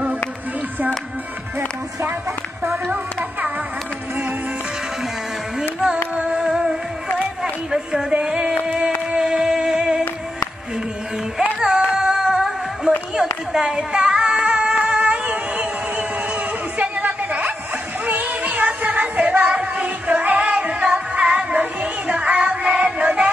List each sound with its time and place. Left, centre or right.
5.6 s music: centre
7.7 s music: centre
8.6 s a sound: centre
9.1 s music: centre
11.6 s music: centre
13.1 s singing: centre
15.2 s a sound: right
18.0 s music: right